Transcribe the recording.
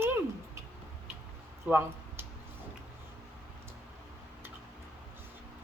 สวง